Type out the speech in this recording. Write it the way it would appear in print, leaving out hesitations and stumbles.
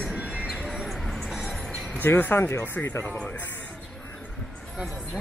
13時を過ぎたところです。